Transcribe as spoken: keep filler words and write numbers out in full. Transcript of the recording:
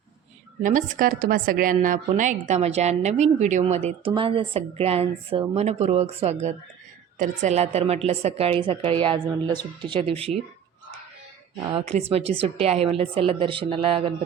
नमस्कार तुम्हा सगळ्यांना, पुन्हा एकदा माझ्या नवीन व्हिडिओमध्ये तुम्हाला सगळ्यांचं मनपूर्वक स्वागत. तर चला तर म्हटलं सकाळी सकाळी आज म्हटलं सुट्टीच्या दिवशी, ख्रिसमसची सुट्टी आहे, म्हटलं चला दर्शनाला गणपती.